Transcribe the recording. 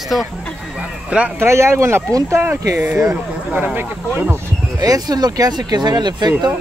Esto trae algo en la punta que Sí, lo que es la, bueno, eso es lo que hace que se haga el efecto.